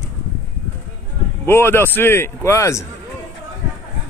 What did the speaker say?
Boa, Delcim, quase.